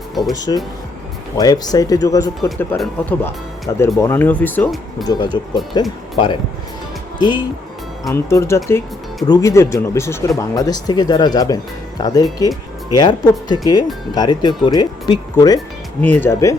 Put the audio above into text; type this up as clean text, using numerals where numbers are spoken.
অবশ্যই ওয়েবসাইটে যোগাযোগ করতে পারেন অথবা তাদের বনানী অফিসেও যোগাযোগ করতে পারেন। এই আন্তর্জাতিক রোগীদের জন্য, বিশেষ করে বাংলাদেশ থেকে যারা যাবেন, তাদেরকে এয়ারপোর্ট থেকে গাড়িতে করে পিক করে নিয়ে যাবে।